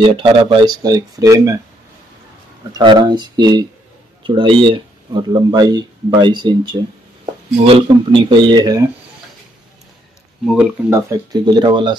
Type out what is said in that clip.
ये 18-22 का एक फ्रेम है, 18 इसकी चौड़ाई है और लंबाई 22 इंच है। मुगल कंपनी का ये है, मुगल कंडा फैक्ट्री गुजरांवाला।